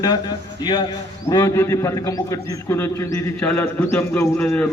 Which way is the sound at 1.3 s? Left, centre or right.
Centre.